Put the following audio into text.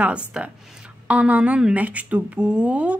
Yazdı. Ananın məktubu.